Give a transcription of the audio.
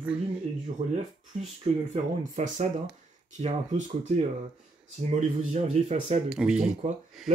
Volume et du relief, plus que de le faire vraiment une façade, hein, qui a un peu ce côté cinéma hollywoodien, vieille façade qui tombe, quoi.